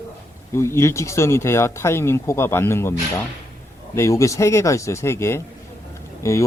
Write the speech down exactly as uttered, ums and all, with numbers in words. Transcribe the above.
요 일직선이 돼야 타이밍 코가 맞는 겁니다. 근데 요게 세 개가 있어요. 세 개. 예, 요.